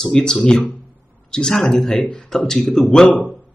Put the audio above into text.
Số ít, số nhiều. Chính xác là như thế. Thậm chí cái từ will.